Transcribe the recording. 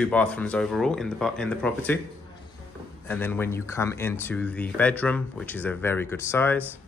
Two bathrooms overall in the property. And then when you come into the bedroom, which is a very good size.